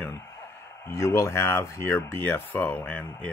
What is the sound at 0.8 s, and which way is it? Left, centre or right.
Speech, left.